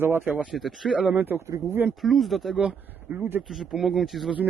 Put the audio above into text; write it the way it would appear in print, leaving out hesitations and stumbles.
Załatwia właśnie te trzy elementy, o których mówiłem, plus do tego ludzie, którzy pomogą Ci zrozumieć.